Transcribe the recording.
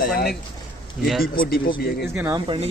ये डिपो भी है। इसके नाम पढ़ने।